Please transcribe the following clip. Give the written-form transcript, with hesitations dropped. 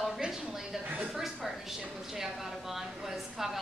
Originally, the first partnership with Jayoc Audubon was Cobb.